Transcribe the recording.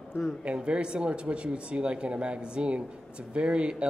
And very similar to what you would see like in a magazine. It's a very